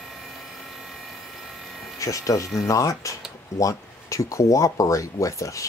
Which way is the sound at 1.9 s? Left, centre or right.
Left.